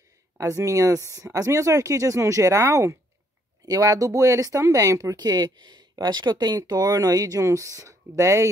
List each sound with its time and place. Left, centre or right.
0.4 s speech: right